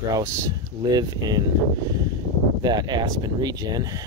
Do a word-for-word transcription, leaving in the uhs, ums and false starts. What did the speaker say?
Grouse live in that aspen region.